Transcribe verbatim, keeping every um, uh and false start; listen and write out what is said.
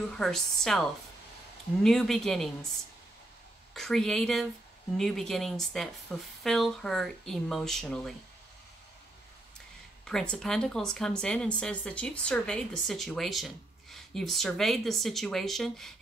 Herself new beginnings, creative new beginnings that fulfill her emotionally. Prince of Pentacles comes in and says that you've surveyed the situation. You've surveyed the situation.